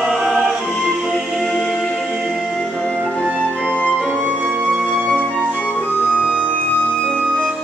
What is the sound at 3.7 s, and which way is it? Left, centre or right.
Music, left.